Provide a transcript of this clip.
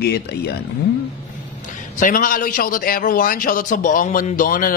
Ayan. So yung mga kaloy, shoutout everyone. Shoutout sa buong mundo na.